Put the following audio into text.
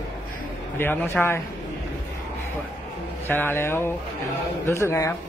สวัสดีครับน้องชาย ชนะแล้ว รู้สึกไงครับ